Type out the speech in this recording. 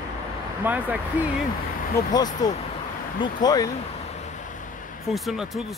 Mas aqui no posto Lukoil funciona tudo.